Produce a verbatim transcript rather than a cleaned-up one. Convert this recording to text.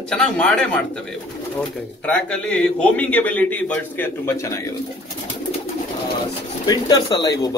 ಚೆನ್ನಾಗಿ ಮಾಡೇ ಮಾಡ್ತವೆ ಇವು. ಓಕೆ. ಟ್ರ್ಯಾಕ್ ಅಲ್ಲಿ homing ability birds ಗೆ ತುಂಬಾ ಚೆನ್ನಾಗಿರುತ್ತೆ. ಸ್ಪ್ರಿಂಟರ್ಸ್ ಅಲ್ಲ ಇವು.